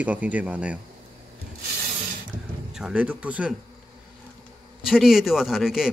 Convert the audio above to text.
가 굉장히 많아요. 자, 레드풋은 체리헤드와 다르게